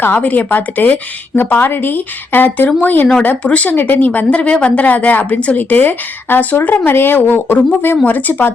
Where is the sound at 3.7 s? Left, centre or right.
Left.